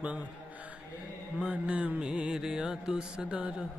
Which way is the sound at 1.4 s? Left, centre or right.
Centre.